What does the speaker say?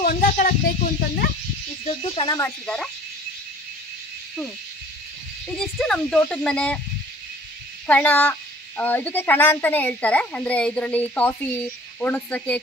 ಒಣಗಾಕಳಕ್ ಬೇಕು ಅಂತಂದ್ರೆ ಇಷ್ಟು ದೊಡ್ಡ ಕಣ ಮಾಡ್ತಿದ್ದಾರೆ. ಇದಿಷ್ಟು ನಮ್ ತೋಟದ ಮನೆ ಕಣ. ಇದಕ್ಕೆ ಕಣ ಅಂತಾನೆ ಹೇಳ್ತಾರೆ. ಅಂದ್ರೆ ಇದರಲ್ಲಿ ಕಾಫಿ ಒಣಗ್ಸಕ್ಕೆ.